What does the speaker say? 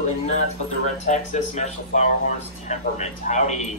Nuts, but the Red Texas match the Flowerhorn's temperament. Howdy.